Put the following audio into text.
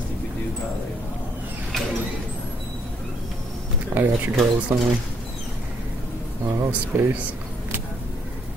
You could do probably. I got you, Carlos. Don't worry. Oh, space.